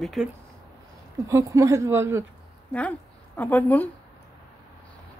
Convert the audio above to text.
După cum ați văzut. Da? A fost bun?